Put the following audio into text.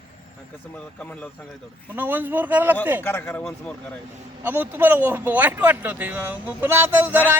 हा, कसं मला का म्हणलं सांगायचं तेवढं. पुन्हा वन्स मोर करायला लागते. करा करा, वन्स मोर करा एकदा. मग तुम्हाला वाईट वाटलं होते, मग पुन्हा आता जरा.